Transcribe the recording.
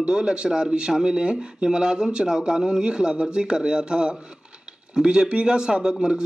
दो लेक्चरार भी शामिल हैं। ये मुलाजिम चुनाव कानून की खिलाफ वर्जी कर रहा था। बीजेपी का साबिक मरकज़ी।